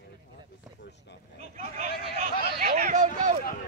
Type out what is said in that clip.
Go, go, go!